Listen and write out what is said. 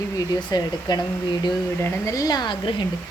Videos എടുക്കണം, video ഇടണം എന്നെല്ലാം ആഗ്രഹമുണ്ട്.